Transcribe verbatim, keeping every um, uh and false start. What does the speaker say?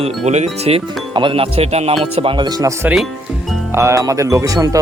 বলে দিচ্ছি, আমাদের নার্সারিটার নাম হচ্ছে বাংলাদেশ নার্সারি, আর আমাদের লোকেশনটা।